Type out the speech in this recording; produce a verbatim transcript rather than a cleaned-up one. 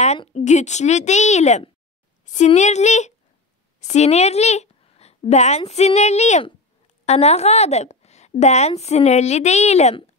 Ben güçlü değilim. Sinirli, sinirli. Ben sinirliyim. أنا غاضب. Ben sinirli değilim.